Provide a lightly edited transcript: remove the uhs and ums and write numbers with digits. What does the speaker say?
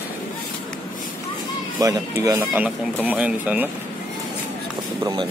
Banyak juga anak-anak yang bermain di sana, seperti bermain.